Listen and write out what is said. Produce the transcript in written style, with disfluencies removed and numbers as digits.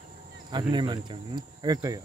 आफ्नै मान्छे। एकैयो।